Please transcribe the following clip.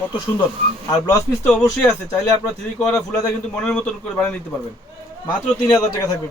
কত সুন্দর। আর blouse piece তো অবশ্যই আছে, চাইলে আপনারা থ্রি কোয়ার্টার ফুলাতা কিন্তু মনের মতন করে বানিয়ে নিতে পারবেন। মাত্র 3000 টাকা থাকবে।